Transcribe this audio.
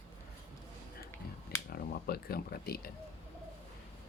เดี๋ยวเราลองมาเปิดเครื่องปกติกัน